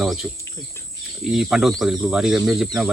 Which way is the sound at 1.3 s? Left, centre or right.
Centre.